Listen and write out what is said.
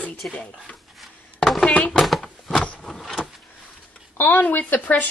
Today. Okay, on with the pressure.